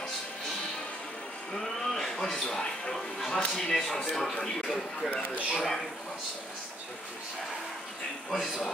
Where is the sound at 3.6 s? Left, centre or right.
Centre.